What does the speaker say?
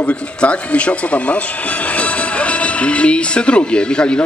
Tak, Misio, co tam masz? Miejsce drugie. Michalina.